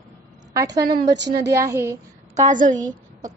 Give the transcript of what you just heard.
आठव्या नंबरची नदी आहे काजळी.